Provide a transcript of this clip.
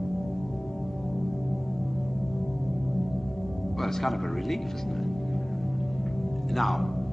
Well, it's kind of a relief, isn't it? Now,